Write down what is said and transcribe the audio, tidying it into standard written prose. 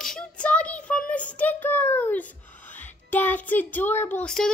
Cute doggy from the stickers. That's adorable. So.